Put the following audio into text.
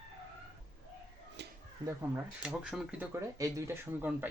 দেখো, আমরা সহগ সমীকৃত করে এই দুইটা সমীকরণ পাই।